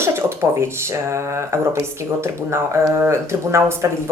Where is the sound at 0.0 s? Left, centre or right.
Right.